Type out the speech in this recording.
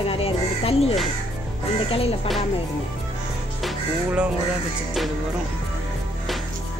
நிறையா இருக்குது, தள்ளி எடு, அந்த கிளையில படாமல் எடுங்க. பூலாம் விடாது சித்தி, அது வரும்.